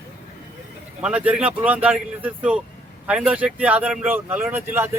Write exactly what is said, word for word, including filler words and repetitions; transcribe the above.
మొన్న జరిగిన పుల్వామా దాడికి నిరసిస్తూ హైందవ శక్తి ఆధ్వర్యంలో నల్గొండ జిల్లా.